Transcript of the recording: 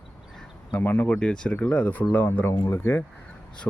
இந்த மண்ணு கொட்டி வச்சுருக்குல்ல, அது ஃபுல்லாக வந்துடும் உங்களுக்கு. ஸோ.